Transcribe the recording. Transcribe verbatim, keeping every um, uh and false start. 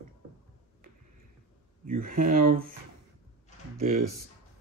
You have this.